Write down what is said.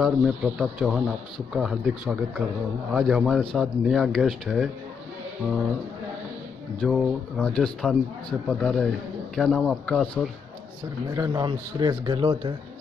मैं प्रताप चौहान आप सबका हार्दिक स्वागत कर रहा हूँ। आज हमारे साथ नया गेस्ट है जो राजस्थान से पधारे है। क्या नाम आपका सर? सर मेरा नाम सुरेश गहलोत है।